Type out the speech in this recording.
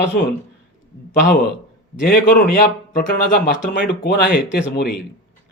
असून पाहावं, जेणेकरून या प्रकरणाचा मास्टरमाइंड कोण आहे ते समोर येईल.